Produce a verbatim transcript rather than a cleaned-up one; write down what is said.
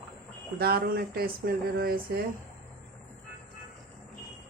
দারুণ একটা স্মেল বের হয়েছে।